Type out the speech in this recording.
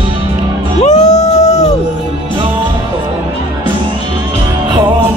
Woo!